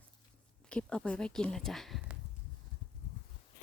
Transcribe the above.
เก็บเอาไปไว้กินละจ้ะ